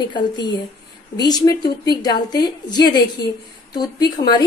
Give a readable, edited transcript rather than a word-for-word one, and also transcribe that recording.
निकलती है। बीच में टूथपिक डालते हैं, ये देखिए टूथपिक हमारी।